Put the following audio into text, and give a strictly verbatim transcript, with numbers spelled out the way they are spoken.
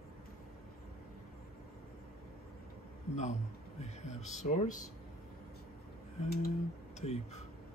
Now we have source and tape.